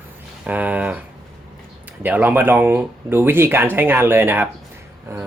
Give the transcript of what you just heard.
เดี๋ยวเรามาลองดูวิธีการใช้งานเลยนะครับ